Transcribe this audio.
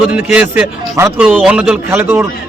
দিন খেয়ে এসছে, হঠাৎ করে অন্য জল খেলে তো ওর।